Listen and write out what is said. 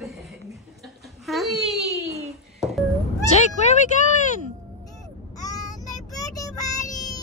Huh? Jake, where are we going? My birthday party!